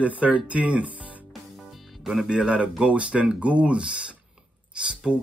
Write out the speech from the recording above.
The 13th, gonna be a lot of ghosts and ghouls. Spooky.